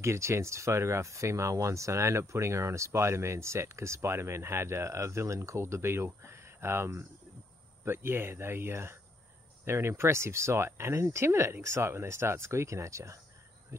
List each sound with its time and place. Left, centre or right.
0.0 s speech: right